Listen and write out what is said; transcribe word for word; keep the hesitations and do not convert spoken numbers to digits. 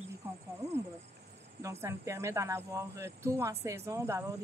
Des concombres. Donc, ça nous permet d'en avoir tôt en saison, d'avoir des